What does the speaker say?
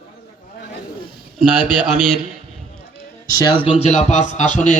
নায়েবে আমির সিরাজগঞ্জ জেলা ৫ আসনের।